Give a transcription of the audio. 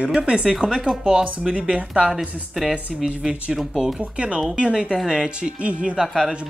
Eu pensei, como é que eu posso me libertar desse estresse e me divertir um pouco? Por que não ir na internet e rir da cara de